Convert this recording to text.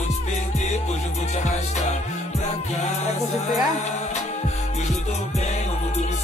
Te perder, hoje eu vou te arrastar pra casa. Será que eu consigo pegar? Hoje eu tô bem, não vou dormir.